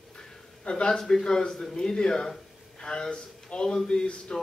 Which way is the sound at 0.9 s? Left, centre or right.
Centre.